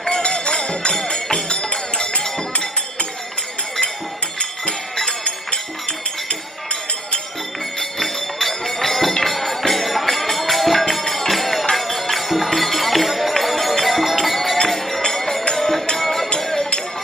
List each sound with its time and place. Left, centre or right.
0.2 s music: left
7.8 s bell: centre
9.2 s music: centre
15.0 s music: centre